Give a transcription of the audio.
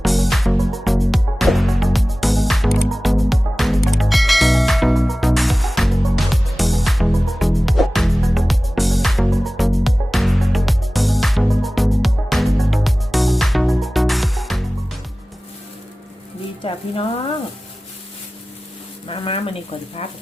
ดีจ้ะพี่น้อง มามามื้อนี้ขอสิพาทุก